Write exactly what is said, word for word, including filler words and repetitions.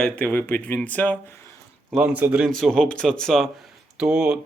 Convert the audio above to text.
Випить вінця, ланца дринцу гопцаца, то.